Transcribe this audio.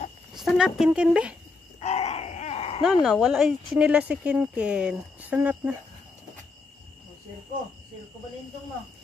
Stand up, Kinkin, be. No, wala ay chinila si Kinkin. Stand up na. Sirko, sirko balintong mo.